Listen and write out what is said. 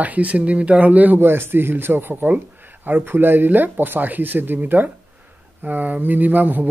80 centimetre হ'লেই হ'ব ST হিলছৰসকল, আৰু ফুলাই দিলে 85 চেণ্টিমিটাৰ মিনিমাম হ'ব।